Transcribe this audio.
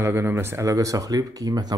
Əlaqə nömrəsinə əlaqə saxlayıb qiymətlə.